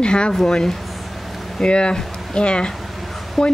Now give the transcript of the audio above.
Have one. Yeah. Yeah. Why